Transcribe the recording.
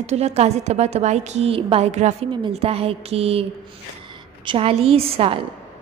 Ayatollah Qazi Tabatabai की biography में मिलता है कि 40 साल।